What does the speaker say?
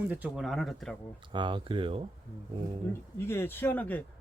근데 쪽은 안 얼었더라고. 아, 그래요? 이게 희한하게.